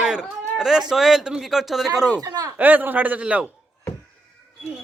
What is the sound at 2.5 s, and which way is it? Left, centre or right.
Speech, right.